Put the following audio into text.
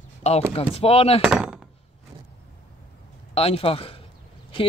Auch ganz vorne. Einfach.